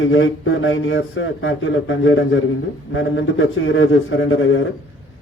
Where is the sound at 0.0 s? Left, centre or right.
Left.